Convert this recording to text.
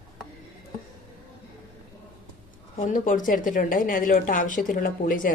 ഒന്ന് പൊടിച്ചെടുത്തിട്ടുണ്ട്. ഇനി അതിലോട്ട് ആവശ്യത്തിനുള്ള പുളി.